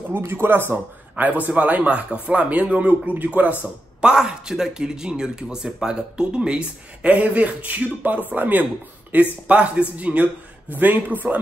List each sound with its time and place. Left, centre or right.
0.2 s a man's voice: right
4.0 s a man's voice: centre; by 11.3 s right